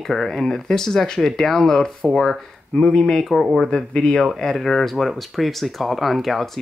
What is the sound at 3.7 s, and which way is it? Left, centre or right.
Speech, centre.